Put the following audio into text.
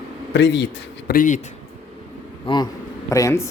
Привіт, привіт. О, принц.